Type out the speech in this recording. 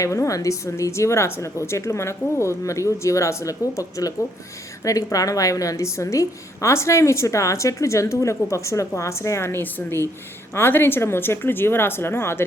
అందిస్తుంది జీవరాశులకు. చెట్లు మనకు మరియు జీవరాశులకు, పక్షులకు అన్నిటికీ ప్రాణవాయువుని అందిస్తుంది. ఆశ్రయం ఇచ్చుట, చెట్లు జంతువులకు, పక్షులకు ఆశ్రయాన్ని ఇస్తుంది. ఆదరించడము, చెట్లు జీవరాశులను.